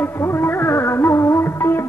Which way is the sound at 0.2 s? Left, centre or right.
Left.